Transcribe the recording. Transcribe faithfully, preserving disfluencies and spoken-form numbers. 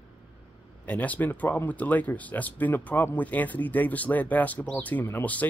And that's been the problem with the Lakers. That's been the problem with Anthony Davis-led basketball team. And I'm gonna say